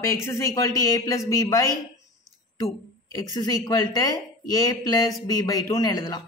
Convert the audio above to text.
X is equal to a plus b by 2. X is equal to a plus b by 2ன்னு எழுதலாம்.